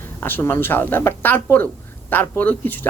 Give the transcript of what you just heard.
আসল মানুষ আলাদা, বাট তারপরেও কিছুটা।